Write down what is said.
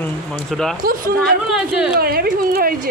মাংসটা খুব সুন্দর, খুব সুন্দর, হেবি সুন্দর হয়েছে।